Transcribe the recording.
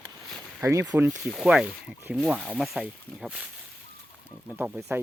ใครมีฝุ่นขี้ควายขี้งัวเอามาใส่นี่ครับ ไม่ต้องไปใส่